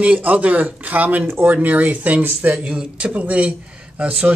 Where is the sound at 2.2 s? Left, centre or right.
Right.